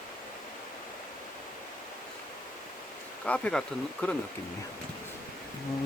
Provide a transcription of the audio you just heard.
카페 같은 그런 느낌이네요.